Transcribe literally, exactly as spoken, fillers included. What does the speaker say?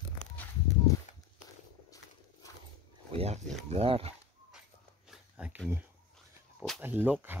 Voy a arriesgar a que me putas locas.